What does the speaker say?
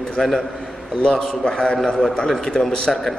Kerana Allah Subhanahu Wa Taala, kita membesarkan.